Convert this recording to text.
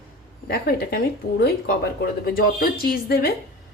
দেখো এটাকে আমি পুরোই কভার করে দেবো। যত চিজ দেবে।